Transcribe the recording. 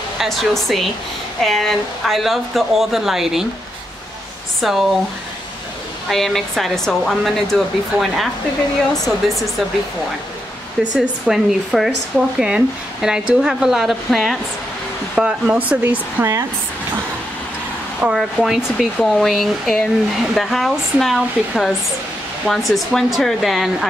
As you'll see. And I love all the lighting. So I am excited. So I'm gonna do a before and after video. So this is the before. This is when you first walk in, and I do have a lot of plants, but most of these plants are going to be going in the house now because once it's winter, then I